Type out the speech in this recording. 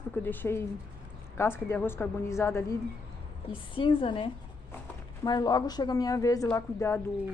Porque eu deixei casca de arroz carbonizada ali e cinza, né? Mas logo chega a minha vez de ir lá cuidar do